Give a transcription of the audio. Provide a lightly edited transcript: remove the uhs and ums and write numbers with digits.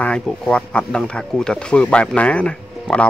យពួកគាត់អត់ដឹងថាគួរតែធ្វើបែបណាណាមកដល់។